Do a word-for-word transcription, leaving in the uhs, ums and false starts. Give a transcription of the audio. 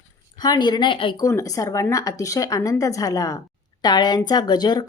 हा निर्णय ऐकून सर्वांना अतिशय आनंद झाला. टाळ्यांचा गजर.